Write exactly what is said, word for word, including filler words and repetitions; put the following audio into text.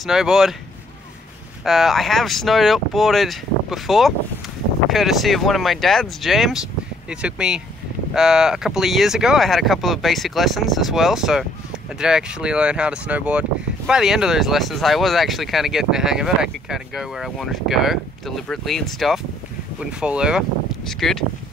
Snowboard. Uh, I have snowboarded before, courtesy of one of my dads, James. He took me uh, a couple of years ago. I had a couple of basic lessons as well, so I did actually learn how to snowboard. By the end of those lessons, I was actually kind of getting the hang of it. I could kind of go where I wanted to go deliberately and stuff. Wouldn't fall over. It's good.